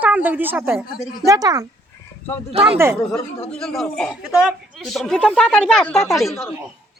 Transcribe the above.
টান দে দির সাথে, দে টান, টান দে। প্রীতম, তাড়াতাড়ি বাপ, তাড়াতাড়ি।